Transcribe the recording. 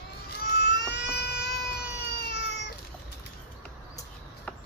(no speech)